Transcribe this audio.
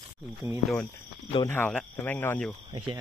ตรงนี้โดนเห่าแล้วแต่แม่งนอนอยู่ไอ้เหี้ย